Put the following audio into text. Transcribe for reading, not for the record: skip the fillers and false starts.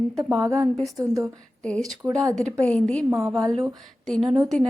ఎంత బాగా అనిపిస్తుందో, టేస్ట్ కూడా అదిరిపోయింది. మా వాళ్ళు తినను తినను.